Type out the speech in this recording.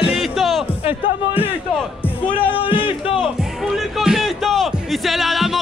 Listo, estamos listos, jurado listo, público listo y se la damos.